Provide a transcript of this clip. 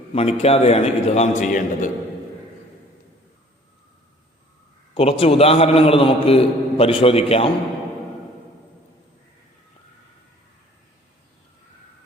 മണിക്കാതെയാണ് ഇദ്ഗാം ചെയ്യേണ്ടത്. കുറച്ച് ഉദാഹരണങ്ങൾ നമുക്ക് പരിശോധിക്കാം.